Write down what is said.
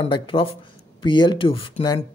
Conductor of PL 259.